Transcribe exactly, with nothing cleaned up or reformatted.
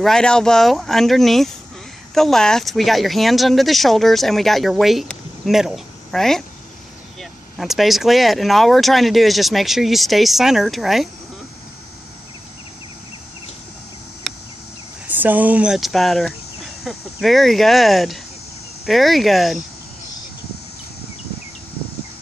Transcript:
Right elbow underneath the left. We got your hands under the shoulders and we got your weight middle, right? Yeah. That's basically it. And all we're trying to do is just make sure you stay centered, right? Mm-hmm. So much better. Very good. Very good.